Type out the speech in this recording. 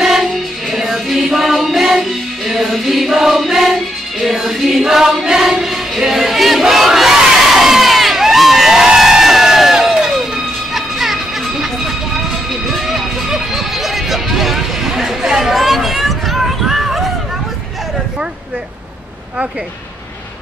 Il Divo Men, Il Divo Men, Il Divo Men, Il Divo Men! Okay.